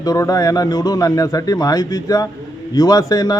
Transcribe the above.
दरोडा यांना निवडून आणण्यासाठी महायुतीच्या युवासेना.